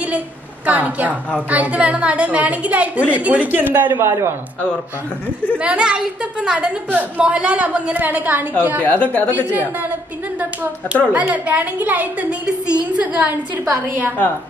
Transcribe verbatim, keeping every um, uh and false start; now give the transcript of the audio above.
കാണിക്കാം. ആ, ആ, ഓക്കെ, ഓക്കെ, അതിലത്തെ വേണം നടൻ വേണമെങ്കിൽ അതിലത്തെ എന്തെങ്കിലും- പുലി പുലിക്ക് എന്തായാലും വാല് വേണം, അത് ഉറപ്പാ. വേണേ അതിലത്തെ ഇപ്പൊ നടൻ ഇപ്പൊ മോഹൻലാൽ ആവുമ്പോ ഇങ്ങനെ വേണേ കാണിക്കാം. ഓക്കേ, അതൊക്കെ- അതൊക്കെ ചെയ്യാം. പിന്നെ എന്താണ് പിന്നെന്താ ഇപ്പൊ? അത്രേ ഉള്ളൂ. അല്ല, വേണമെങ്കിൽ അതിലത്തെ എന്തെങ്കിലും സീൻസ് ഒക്കെ കാണിച്ചിട്ട് പറയാ. ആ.